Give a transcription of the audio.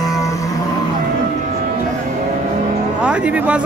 Haydi bir pazar.